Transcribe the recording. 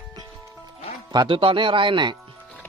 Batu tone ora enek.